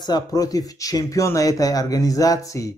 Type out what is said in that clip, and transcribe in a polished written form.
Против чемпиона этой организации.